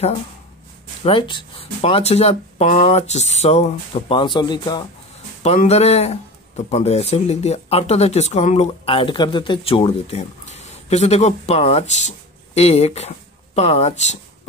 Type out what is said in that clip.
Right. 5500 तो 500 लिखा, 15 तो 15 ऐसे भी लिख दिया। आफ्टर that इसको हम लोग ऐड कर देते हैं, जोड़ देते हैं। फिर से देखो 5 1 5।